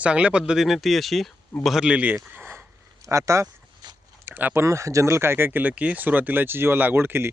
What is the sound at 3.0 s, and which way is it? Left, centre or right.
Speech, right.